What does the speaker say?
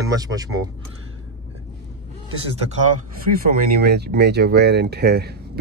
And much, much more. This is the car, free from any major wear and tear.